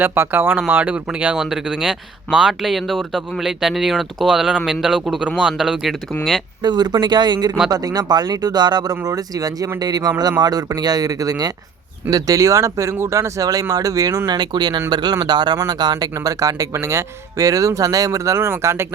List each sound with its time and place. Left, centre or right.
0.0 s speech: right
1.4 s speech: centre
6.6 s speech: right
14.3 s speech: right